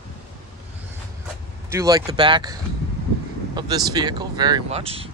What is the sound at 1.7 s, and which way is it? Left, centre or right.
Speech, centre.